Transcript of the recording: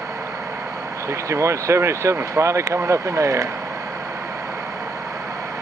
6177 is finally coming up in the air.